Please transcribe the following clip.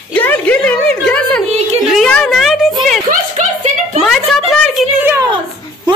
Gel gel Emir gel sen. Rüya neredesin? Koş koş senin Maytaplar gidiyor.